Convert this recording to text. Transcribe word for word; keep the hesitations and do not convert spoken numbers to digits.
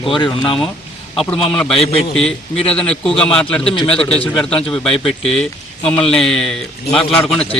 కోరి ఉన్నాము. అప్పుడు మమ్మల్ని భయపెట్టి, మీరు ఏదైనా ఎక్కువగా మాట్లాడితే మీ మీద కేసులు పెడతామని చెప్పి భయపెట్టి మమ్మల్ని మాట్లాడకుండా.